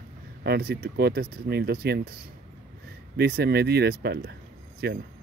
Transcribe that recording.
Ahora sí, tu cuota es 3200. Dice medir espalda, ¿sí o no?